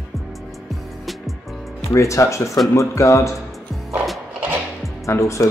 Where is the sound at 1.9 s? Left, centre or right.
Left.